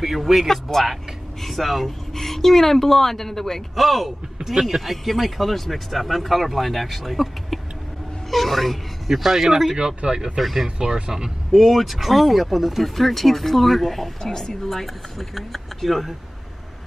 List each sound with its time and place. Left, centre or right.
0.5 s speech: centre
3.7 s speech: centre
4.5 s speech: centre
9.7 s speech: right
10.4 s speech: centre
11.0 s speech: right
11.5 s speech: centre
14.3 s speech: centre
14.7 s speech: centre